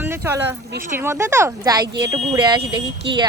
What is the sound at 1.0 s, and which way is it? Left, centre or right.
Speech, centre.